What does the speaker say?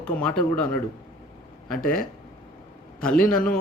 ఒక్క మాట కూడా అనడు. అంటే తల్లి నన్ను.